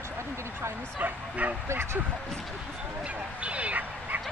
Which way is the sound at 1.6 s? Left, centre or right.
Right.